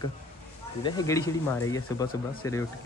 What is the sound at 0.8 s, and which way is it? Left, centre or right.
Speech, centre.